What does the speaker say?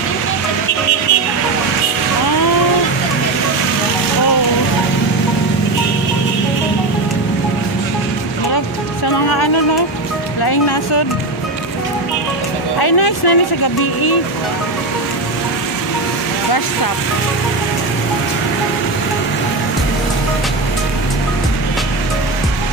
Oh. Oh. Murag sa mga ano no, laing nasod. Ay nice na ni sa gabi. Bus stop.